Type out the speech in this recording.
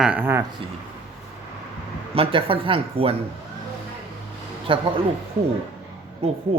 5 5 4มันจะค่อนข้างกวน เฉพาะลูกคู่